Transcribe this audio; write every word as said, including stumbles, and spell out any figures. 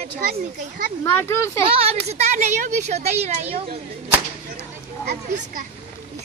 Matufe. No, abrisitane yo bisho daira yo. Apiska.